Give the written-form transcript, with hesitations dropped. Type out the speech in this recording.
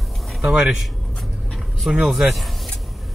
Товарищ сумел взять.